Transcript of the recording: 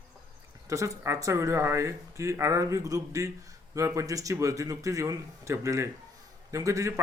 तसंच आजचा व्हिडिओ हा आहे की RRB group D 2025ची भरती नुकतीच येऊन ठेपलेली आहे. नेमकं त्याची.